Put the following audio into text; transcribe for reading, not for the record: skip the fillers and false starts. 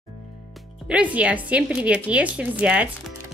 Друзья, всем привет! Если взять